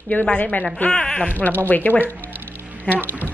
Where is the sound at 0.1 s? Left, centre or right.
Left.